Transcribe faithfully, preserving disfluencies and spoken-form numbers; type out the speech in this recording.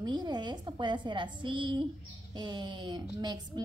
Mire, esto puede ser así. Eh, me explicó.